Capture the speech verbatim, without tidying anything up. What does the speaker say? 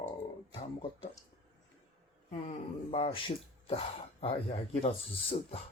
다 먹었다. 음, 맛있다. 아, 약이라서 쓰다.